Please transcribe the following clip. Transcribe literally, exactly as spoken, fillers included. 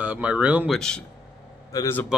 Uh, my room, which that is a